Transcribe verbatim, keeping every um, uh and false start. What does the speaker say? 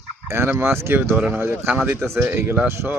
এখানে মাছ কেউ ধরে না, ওই যে খানা দিতেছে এগুলা সব।